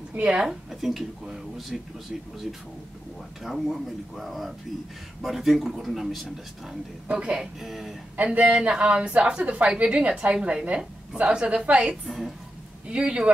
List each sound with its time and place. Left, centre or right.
0.5 s speech: centre
3.4 s speech: centre
7.1 s a woman's voice: right
7.6 s speech: centre
8.2 s a woman's voice: right
11.9 s speech: centre
12.8 s a woman's voice: right